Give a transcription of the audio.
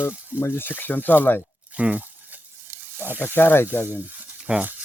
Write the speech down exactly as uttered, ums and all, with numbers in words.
म्हणजे शिक्षण चालू आहे. हम्म. आता चार आहे ते अजून. हा.